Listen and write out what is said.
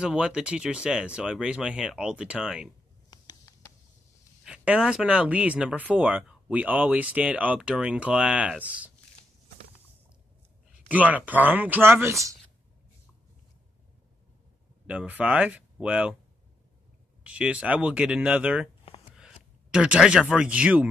Of what the teacher says, so I raise my hand all the time. And last but not least, number 4, we always stand up during class. You got a problem, Travis? Number 5, well, just I will get another detention for you,